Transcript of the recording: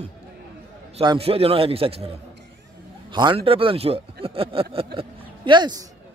So I'm sure they're not having sex, madam. 100% sure. Yes.